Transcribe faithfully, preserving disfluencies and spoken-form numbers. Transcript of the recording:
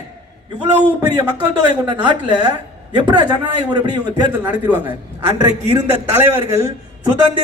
இவ்வளவு பெரிய மக்கள் தொகை கொண்ட நாட்டுல எப்படா ஜனநாயக முறைப்படி இவங்க தேர்தல் நடத்திடுவாங்க? அன்றைக்கு இருந்த தலைவர்கள் சுதந்திர.